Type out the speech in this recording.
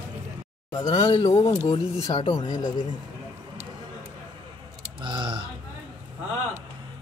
بدراں والے لوگ ہن گولی دی سٹ ہونے لگے نے۔ ہاں۔